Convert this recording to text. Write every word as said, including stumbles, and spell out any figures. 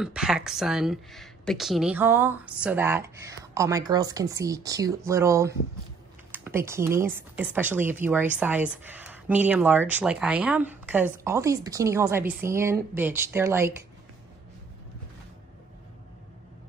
PacSun bikini haul so that all my girls can see cute little bikinis, especially if you are a size medium large like I am, because all these bikini hauls I be seeing, bitch, they're like